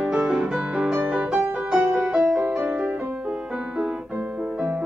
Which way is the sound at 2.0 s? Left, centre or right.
Centre.